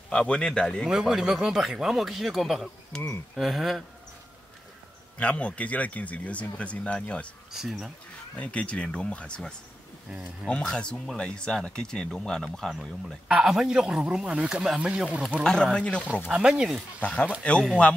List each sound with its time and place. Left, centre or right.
0.1 s speech: centre
0.8 s speech: centre
5.2 s speech: centre
7.5 s speech: centre
8.4 s speech: centre
13.3 s a man's voice: centre
15.4 s speech: centre
16.3 s a man's voice: centre
17.0 s speech: centre